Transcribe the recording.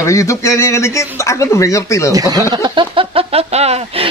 YouTube kayak ngene iki aku tuh ngerti loh.